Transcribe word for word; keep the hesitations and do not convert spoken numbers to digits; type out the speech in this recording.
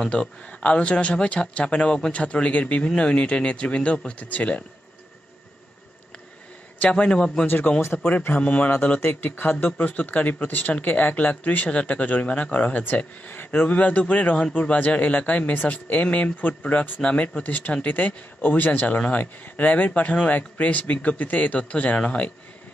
আলোচনা সভায় চাঁপাইনবাবগঞ্জ ছাত্রলীগের বিভিন্ন ইউনিটের নেতৃবৃন্দ উপস্থিত ছিলেন। চাঁপাইনবাবগঞ্জের গোমস্তাপুরের ভ্রাম্যমাণ আদালতে একটি খাদ্য প্রস্তুতকারী প্রতিষ্ঠানকে এক লাখ ত্রিশ হাজার টাকা জরিমানা করা হয়েছে। রবিবার দুপুরে রোহানপুর বাজার এলাকায় Messrs M M food products নামের প্রতিষ্ঠানটিতে অভিযান চালানো হয়। র্যাবের পাঠানো এক প্রেস বিজ্ঞপ্তিতে এ তথ্য জানানো হয়।